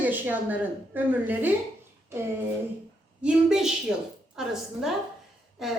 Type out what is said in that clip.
Yaşayanların ömürleri 25 yıl arasında.